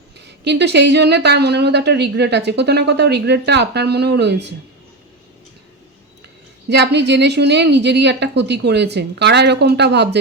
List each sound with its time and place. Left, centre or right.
0.4 s a woman's voice: right
6.7 s a woman's voice: right